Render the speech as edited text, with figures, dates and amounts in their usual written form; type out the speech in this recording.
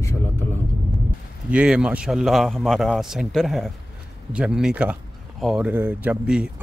इंशाअल्लाह ताला। ये माशाअल्लाह हमारा सेंटर है जर्मनी का, और जब भी।